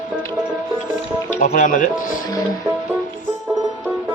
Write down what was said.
Off na de.